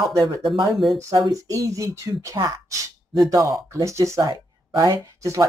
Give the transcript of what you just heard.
Out there at the moment, so it's easy to catch the dark, let's just say, right? Just like